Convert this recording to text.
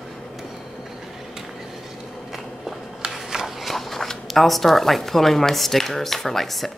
I'll start like pulling my stickers for like September.